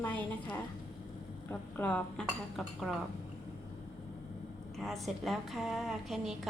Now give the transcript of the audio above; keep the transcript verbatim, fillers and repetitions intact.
ไหม้นะคะ กรอบๆนะคะกรอบๆค่ะเสร็จแล้วค่ะ แค่นี้ก็